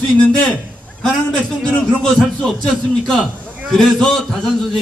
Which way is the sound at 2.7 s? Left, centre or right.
Centre.